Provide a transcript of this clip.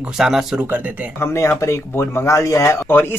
घुसाना शुरू कर देते हैं। हमने यहाँ पर एक बोर्ड मंगा लिया है और इस